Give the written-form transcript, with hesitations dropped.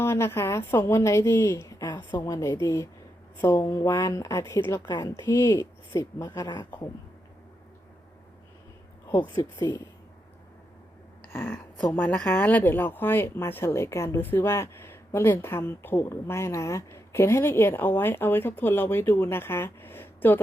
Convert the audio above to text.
นะคะ ส่งวันไหนดีส่งวันไหนดี ส่งวันอาทิตย์ละกันที่ 10 มกราคม 64ส่งมานะคะ แล้วเดี๋ยวเราค่อยมาเฉลยกันดูซิว่านักเรียนทำถูกหรือไม่นะ เขียนให้ละเอียดเอาไว้ทบทวนเราไว้ดูนะคะ โจทย์